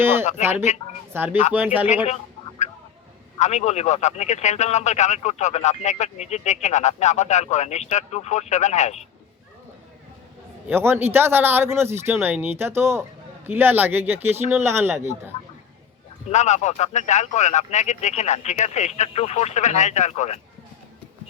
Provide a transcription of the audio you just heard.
Service point চালু কর। আমি বলি বস, আপনাকে central number connect করতে হবে না, আপনি একবার নিজে দেখে নেন। আপনি আবার ডায়াল করেন *247#। এখন ইটা ছাড়া আর কোনো সিস্টেম নাই নি? ইটা তো কিলা লাগে গিয়া, ক্যাসিনোর লাগান লাগে ইটা। না না বস, আপনি ডায়াল করেন, আপনি আগে দেখে নেন, ঠিক আছে? *247# ডায়াল করেন।